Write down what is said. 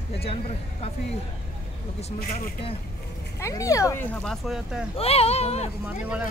ये जानवर काफ़ी जो कि समझदार होते हैं, अगर इनको भी आभास हो जाता है कि कौन मेरे को मारने वाला है।